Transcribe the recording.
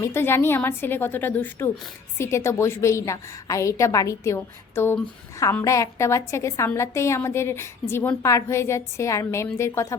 আমি তো জানি আমার ছেলে কতটা দুষ্টু, সিটে তো বসবেই না, আর এটা বাড়িতেও তো আমরা একটা বাচ্চাকে সামলাতেই আমাদের জীবন পার হয়ে যাচ্ছে। আর ম্যামদের কথা।